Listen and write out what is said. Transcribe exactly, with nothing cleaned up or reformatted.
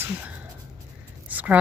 Scrub.